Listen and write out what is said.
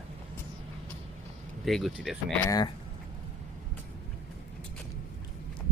出口ですね。